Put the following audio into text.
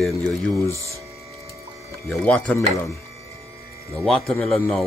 Then you use your watermelon. The watermelon now.